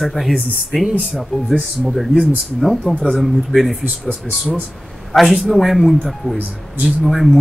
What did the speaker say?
Certa resistência a todos esses modernismos que não estão trazendo muito benefício para as pessoas. A gente não é muita coisa, a gente não é